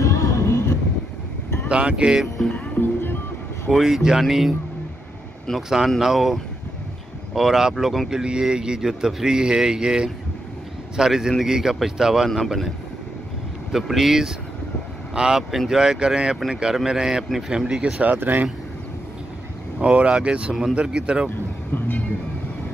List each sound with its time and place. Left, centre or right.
0.0 s vehicle: left
1.7 s speech: centre
2.5 s music: left
3.7 s speech: centre
5.7 s speech: centre
8.1 s speech: centre
13.7 s speech: centre
18.0 s speech: right
19.8 s speech: centre
21.7 s speech: left